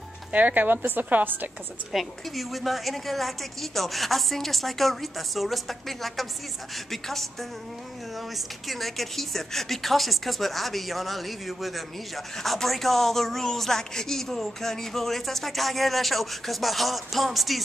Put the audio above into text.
Eric, I want this lacrosse stick because it's pink. Leave you with my intergalactic ego. I sing just like Aretha, so respect me like I'm Caesar. Because the always kicking like adhesive. Be cautious, cause what I be on, I'll leave you with amnesia. I break all the rules like Evel Knievel. It's a spectacular show, cause my heart pumps diesel.